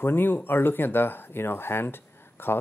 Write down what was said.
When you are looking at the hand cut,